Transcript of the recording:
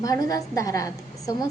Bhanudas धारात.